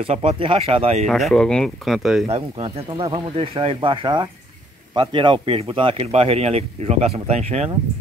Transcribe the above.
Só pode ter rachado aí, né? Rachou algum canto aí. Algum canto. Então nós vamos deixar ele baixar para tirar o peixe, botar naquele barreirinho ali que o João Caçamba tá enchendo.